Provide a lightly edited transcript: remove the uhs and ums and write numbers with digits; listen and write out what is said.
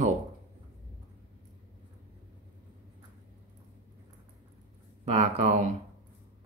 Hụt và còn.